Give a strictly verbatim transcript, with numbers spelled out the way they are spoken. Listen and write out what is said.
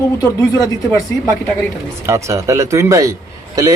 কবুতর দুই জোড়া দিতে পারছি, বাকি টাকা রিটার্ন দিচ্ছি। আচ্ছা, তাহলে তুহিন ভাই, তাহলে।